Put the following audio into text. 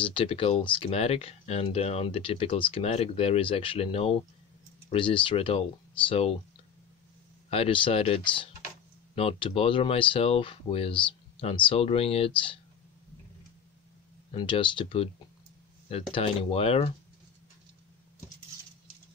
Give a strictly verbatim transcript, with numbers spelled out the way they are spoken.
A typical schematic, and uh, on the typical schematic there is actually no resistor at all. So I decided not to bother myself with unsoldering it and just to put a tiny wire.